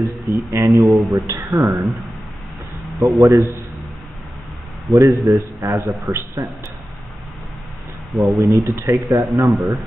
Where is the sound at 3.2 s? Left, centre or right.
Right.